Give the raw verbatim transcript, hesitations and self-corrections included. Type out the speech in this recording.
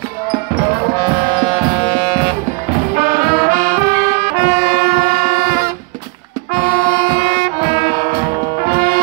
(no speech)